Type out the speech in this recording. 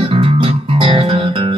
(no speech)